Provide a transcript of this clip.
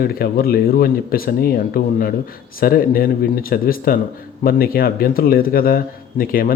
వీడికి ఎవ్వరు లేరు అని చెప్పేసి అని అంటూ ఉన్నాడు. సరే నేను వీడిని చదివిస్తాను, మరి నీకేం అభ్యంతరం లేదు కదా, నీకేమైనా.